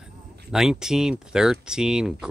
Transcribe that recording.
1913